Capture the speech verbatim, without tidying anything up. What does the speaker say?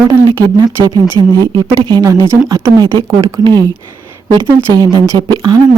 కోడల్ని కిడ్నాప్ చేపించింది. ఇప్పటికైనా నిజం అర్థమైతే కొడుకుని విడుదల చేయండి అని చెప్పి ఆనందం.